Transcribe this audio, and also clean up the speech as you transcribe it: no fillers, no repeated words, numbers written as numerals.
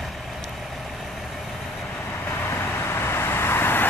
(no speech)